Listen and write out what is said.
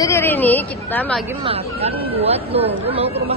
Jadi hari ini kita lagi makan buat nunggu mau ke rumah.